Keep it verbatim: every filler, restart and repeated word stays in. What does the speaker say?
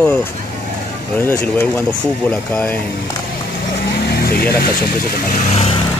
Lorenzo de Siloé jugando fútbol acá en seguida la estación Brisas de Mayo.